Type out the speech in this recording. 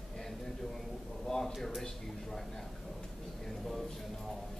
And they're doing volunteer rescues right now in the boats and all.